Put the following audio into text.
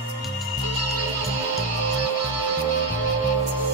(no speech)